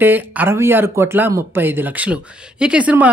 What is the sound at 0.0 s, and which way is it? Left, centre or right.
A woman's voice, centre.